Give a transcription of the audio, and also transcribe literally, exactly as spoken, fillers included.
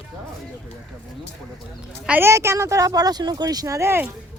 আরে কেন তোরা পড়াশোনা করিস না রে?